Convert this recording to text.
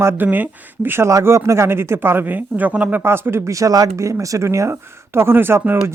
মাধ্যমে ভিসা লাগেও আপনাকে আনিয়ে দিতে পারবে। যখন আপনার পাসপোর্টে ভিসা লাগবে মেসিডোনিয়ার, তখন হচ্ছে আপনার।